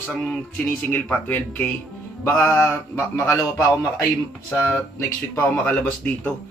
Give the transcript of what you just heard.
Ang sinisingil pa, 12K. Baka makalawa pa ako, ay, sa next week pa ako makalabas dito.